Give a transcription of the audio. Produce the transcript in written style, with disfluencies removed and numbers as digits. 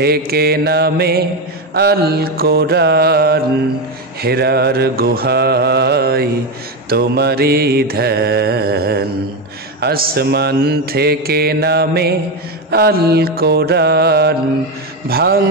থেকে নামে আল কোরআন, হেরার গুহায় তোমারই ধ্যান। আসমান থেকে নামে আল কোরআন। ভাঙ।